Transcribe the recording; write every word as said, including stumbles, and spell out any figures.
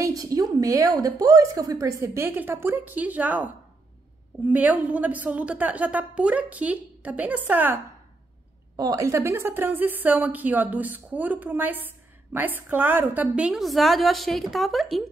Gente, e o meu, depois que eu fui perceber que ele tá por aqui já, ó. O meu Luna Absoluta tá, já tá por aqui, tá bem nessa... Ó, ele tá bem nessa transição aqui, ó, do escuro pro mais, mais claro. Tá bem usado, eu achei que tava